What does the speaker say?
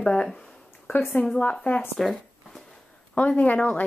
But cooks things a lot faster. Only thing I don't like